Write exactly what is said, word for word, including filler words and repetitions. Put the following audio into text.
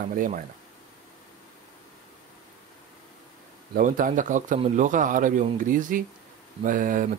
العملية معانا. لو انت عندك أكتر من لغة، عربي وانجليزي، ما, ما.